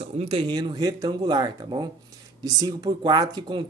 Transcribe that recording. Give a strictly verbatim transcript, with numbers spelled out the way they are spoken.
Um terreno retangular, tá bom? De cinco por quatro que contém